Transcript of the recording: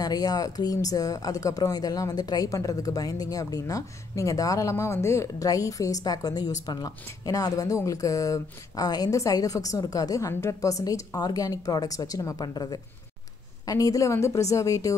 நிறையா க்ரீம்ஸு அதுக்கப்புறம் இதெல்லாம் வந்து ட்ரை பண்ணுறதுக்கு பயந்தீங்க அப்படின்னா நீங்கள் தாராளமாக வந்து try face pack வந்து யூஸ் பண்ணலாம். ஏன்னா அது வந்து உங்களுக்கு எந்த சைடு எஃபெக்ட்ஸும் இருக்காது. 100% ஆர்கானிக் ப்ராடக்ட்ஸ் வச்சு நம்ம பண்ணுறது. அண்ட் இதில் வந்து ப்ரிசர்வேட்டிவ்,